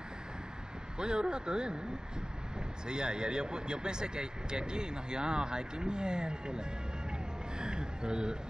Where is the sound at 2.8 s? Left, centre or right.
Right.